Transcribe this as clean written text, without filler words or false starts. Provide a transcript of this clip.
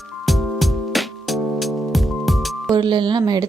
பொருளெல்லாம் நம்ம எடுத்து.